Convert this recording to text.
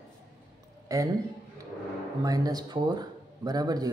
N minus 4 બરાબર 0.